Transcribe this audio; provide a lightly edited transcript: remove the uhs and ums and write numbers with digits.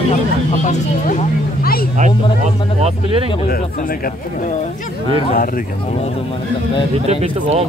Aytdim, otni bering dedi. Sendan kattami? Berma. Ekan. Bitta ol.